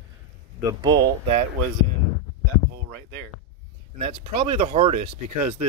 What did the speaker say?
the bolt that was in that hole right there. And that's probably the hardest because